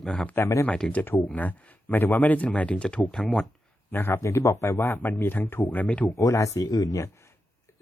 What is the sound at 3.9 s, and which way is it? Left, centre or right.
Speech, left.